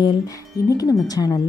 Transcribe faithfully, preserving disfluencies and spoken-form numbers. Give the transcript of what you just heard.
இன்றைக்கி நம்ம சேனலில்.